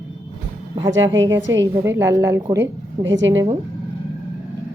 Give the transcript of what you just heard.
ভাজা হয়ে গেছে, এইভাবে লাল লাল করে ভেজে নেব।